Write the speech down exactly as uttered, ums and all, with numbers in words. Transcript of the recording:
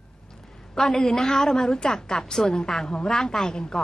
ก่อนอื่นนะคะ เรามารู้จักกับส่วนต่างๆของร่างกายกันก่อน